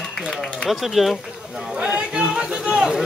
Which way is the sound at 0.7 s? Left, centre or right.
Centre.